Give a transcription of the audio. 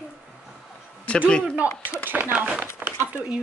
Do not touch it now. After you.